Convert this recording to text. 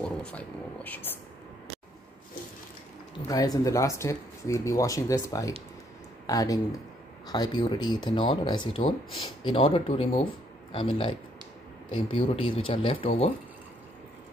4 or 5 more washes. So guys, in the last step, we'll be washing this by adding high purity ethanol or acetone in order to remove, the impurities which are left over.